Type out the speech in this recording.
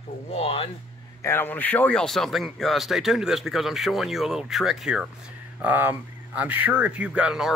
For one, and I want to show y'all something. Stay tuned to this because I'm showing you a little trick here. I'm sure if you've got an